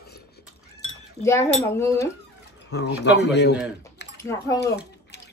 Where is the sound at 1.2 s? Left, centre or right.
Centre.